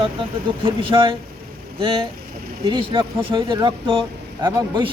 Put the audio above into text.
অত্যন্ত দুঃখের বিষয় যে 30 লক্ষ শহীদের রক্ত এবং।